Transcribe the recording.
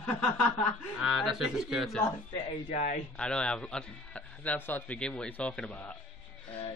And that's versus Curtin. You've lost it, AJ. I know, I didn't start to begin what you're talking about.